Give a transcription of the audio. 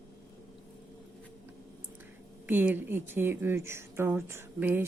1, 2, 3, 4, 5.